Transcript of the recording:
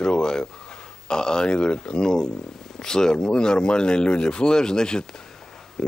Открываю. А они говорят: ну, сэр, мы нормальные люди. Флэш, значит,